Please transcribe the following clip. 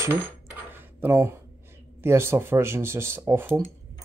You know, the airsoft version is just awful.